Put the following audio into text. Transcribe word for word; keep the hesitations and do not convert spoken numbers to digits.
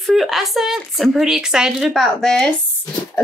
Fruit essence. I'm pretty excited about this.